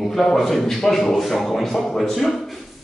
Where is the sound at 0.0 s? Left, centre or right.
Centre.